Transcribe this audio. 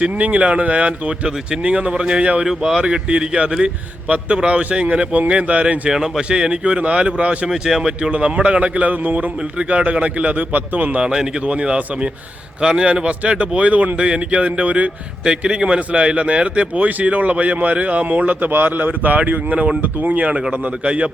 ചിന്നിങ്ങിലാണ് ഞാൻ തോറ്റത്. ചിന്നിങ് എന്ന് പറഞ്ഞു കഴിഞ്ഞാൽ ഒരു ബാറ് കെട്ടിയിരിക്കുക, അതിൽ 10 പ്രാവശ്യം ഇങ്ങനെ പൊങ്ങയും താരയും ചെയ്യണം. പക്ഷേ എനിക്കൊരു 4 പ്രാവശ്യമേ ചെയ്യാൻ പറ്റുള്ളൂ. നമ്മുടെ കണക്കിൽ അത് 100ഉം മിലിറ്ററിക്കാരുടെ കണക്കിൽ അത് 10 എന്നാണ് എനിക്ക് തോന്നിയത് ആ സമയം. കാരണം ഞാൻ ഫസ്റ്റായിട്ട് പോയത് കൊണ്ട് എനിക്കതിന്റെ ഒരു ടെക്നിക്ക് മനസ്സിലായില്ല. നേരത്തെ പോയി ശീലമുള്ള പയ്യന്മാർ ആ മുകളിലത്തെ ബാറിൽ അവർ താടി ഇങ്ങനെ കൊണ്ട് തൂങ്ങിയാണ് കിടന്നത്. കയ്യ.